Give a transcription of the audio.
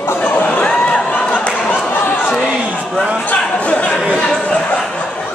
Jeez, bruh.